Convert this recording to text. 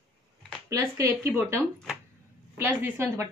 Plus crepe की bottom plus this one dupatta.